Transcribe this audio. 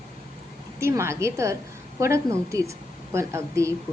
ती मागे तर पडत नव्हतीच, पण अगदी.